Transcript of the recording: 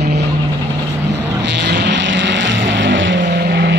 (no speech)